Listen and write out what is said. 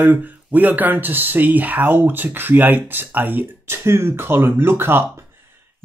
We are going to see how to create a two-column lookup.